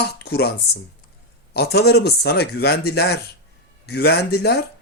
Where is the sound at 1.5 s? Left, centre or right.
Left.